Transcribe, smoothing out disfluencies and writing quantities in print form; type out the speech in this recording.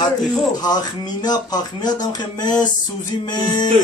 Тахмина пахмина дамхе месӯзӣ.